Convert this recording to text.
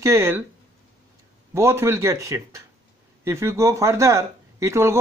Scale, both will get shift. If you go further, it will go.